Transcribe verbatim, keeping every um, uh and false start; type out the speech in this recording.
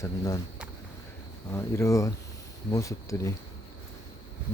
듣는 어, 이런 모습들이.